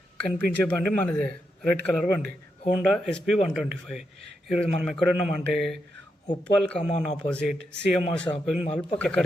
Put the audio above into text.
కనిపించే బండి మనదే, రెడ్ కలర్ బండి, హోండా SP 125. ఈరోజు మనం ఎక్కడున్నామంటే ఉప్పల్ కమాన్ opposite CMR shopping mall పక్క.